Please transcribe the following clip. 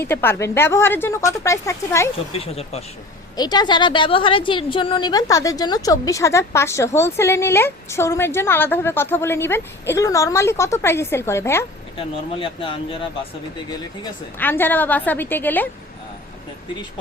নিতে পারবেন। ব্যবহারের জন্য কত প্রাইস থাকছে ভাই? 24,500। এটা যারা ব্যবহারের জন্য নেবেন তাদের জন্য 24,500। হোলসেলে নিলে শোরুমের জন্য আলাদাভাবে কথা বলে নেবেন। এগুলো নর্মালি কত প্রাইসে সেল করে ভাইয়া? এটা নর্মালি আপনার আনজারা বাসাবিতে গেলে, ঠিক আছে, আনজারা বা বাসাবিতে গেলে আপনার 30।